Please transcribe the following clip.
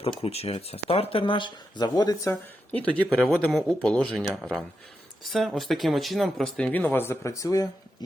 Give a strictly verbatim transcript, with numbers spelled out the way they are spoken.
Прокручується стартер наш, заводиться, і тоді переводимо у положення Run. Все, ось таким чином, простим, він у вас запрацює.